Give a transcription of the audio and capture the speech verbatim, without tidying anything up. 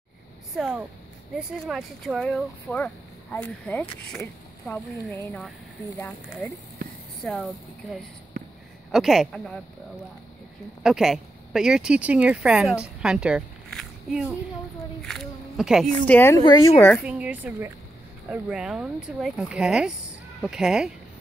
So, this is my tutorial for how you pitch. It probably may not be that good. So, because Okay. I'm not a pro at pitching. Okay. But you're teaching your friend, So, Hunter. You He knows what he's doing. Okay, stand you put your where you were. fingers ar- around like Okay. this. Okay.